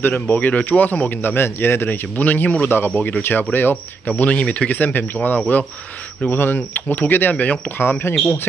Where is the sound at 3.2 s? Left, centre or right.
Left.